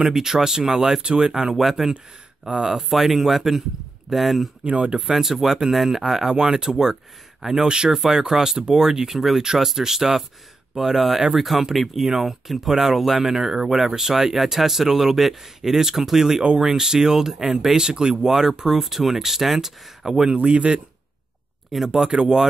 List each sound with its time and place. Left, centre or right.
0.1 s speech: centre
1.0 s speech: right
1.3 s speech: centre
4.6 s speech: right
4.9 s speech: centre
6.3 s speech: right
7.6 s speech: right
9.1 s speech: centre
9.4 s speech: right
18.7 s speech: centre
20.2 s speech: right
21.8 s speech: centre
22.1 s speech: right